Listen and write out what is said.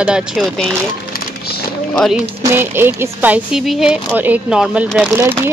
ज़्यादा अच्छे होते हैं ये। और इसमें एक स्पाइसी भी है और एक नॉर्मल रेगुलर भी है।